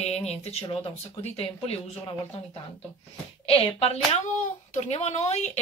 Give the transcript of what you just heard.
E niente, ce l'ho da un sacco di tempo, li uso una volta ogni tanto. E parliamo, torniamo a noi.